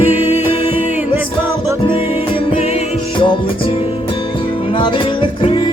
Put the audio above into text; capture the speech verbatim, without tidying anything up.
Не спав до днини, щоб летів на вільних крилах.